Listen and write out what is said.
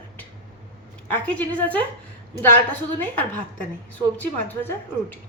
একই জিনিস আছে, ডালটা শুধু নেই আর ভাতটা নেই, সবজি, মাছ ভাজা, রুটি।